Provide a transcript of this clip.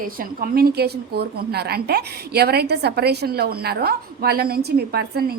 Communication కోరుకుంటున్నారు. అంటే ఎవరైతే సపరేషన్లో ఉన్నారో వాళ్ళ నుంచి, మీ పర్సన్.